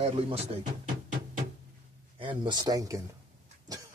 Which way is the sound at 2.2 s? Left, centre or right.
Right.